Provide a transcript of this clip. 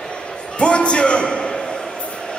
Put your